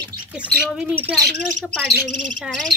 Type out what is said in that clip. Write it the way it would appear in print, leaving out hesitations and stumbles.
Snow भी नीचे आ रही है, उसका पार्टनर भी नीचे आ रहा है।